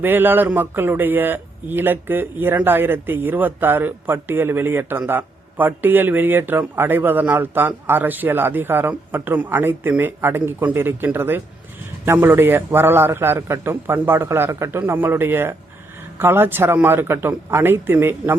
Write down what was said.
வேளாளர் மக்களுடைய இலக்கு 2026 பட்டியல் வெளியேற்றம்தான். பட்டியல் வெளியேற்றம் அடைவதனால் தான் அரசியல் அதிகாரம் மற்றும் அனைத்துமே அடங்கி கொண்டிருக்கின்றது. நம்மளுடைய வரலாறுகளாக இருக்கட்டும், பண்பாடுகளாக இருக்கட்டும், நம்மளுடைய கலாச்சாரமாக இருக்கட்டும், அனைத்துமே.